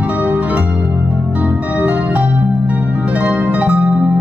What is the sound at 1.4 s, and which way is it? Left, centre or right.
Music, right.